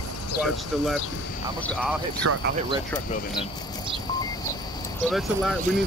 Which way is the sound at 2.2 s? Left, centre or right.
Right.